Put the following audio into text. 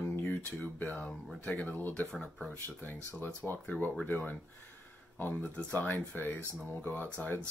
YouTube. We're taking a little different approach to things, so let's walk through what we're doing on the design phase, and then we'll go outside and